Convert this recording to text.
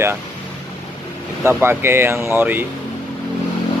Ya. Kita pakai yang ori.